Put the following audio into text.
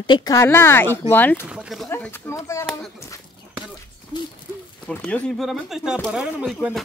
Te cala igual. Porque yo sinceramente estaba parado y no me di cuenta.